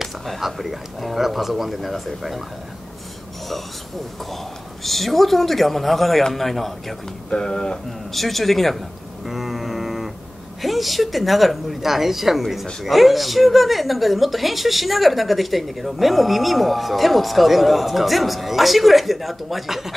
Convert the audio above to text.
さ、アプリが入ってるから、パソコンで流せるから今。そうか。仕事の時あんまながらやんないな、逆に。集中できなくなって。編集ってながら無理だよ。あ、編集は無理、さすがに。編集がね、なんかもっと編集しながらなんかできたらいいんだけど、目も耳も手も使うから、もう全部足ぐらいだよね、あとマジで。